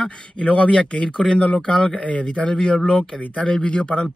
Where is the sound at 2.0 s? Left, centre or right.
Left.